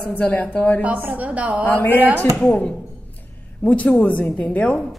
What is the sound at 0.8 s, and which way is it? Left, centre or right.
Speech, right.